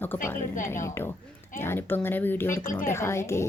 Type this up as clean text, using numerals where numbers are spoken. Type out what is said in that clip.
എന്നൊക്കെ പറയുന്നുണ്ടായിന് കേട്ടോ. ഞാനിപ്പോൾ ഇങ്ങനെ വീഡിയോ എടുക്കുന്നുണ്ട്. ഹായ്.